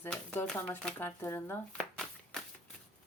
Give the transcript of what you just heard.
Dört anlaşma kartlarında.